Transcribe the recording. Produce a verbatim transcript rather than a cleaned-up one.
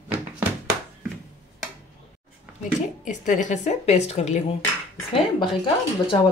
देखिए इस तरीके से पेस्ट कर ली हूँ। इसमें बाकी का बचा हुआ।